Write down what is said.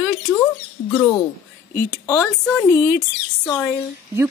To grow, it also needs soil. You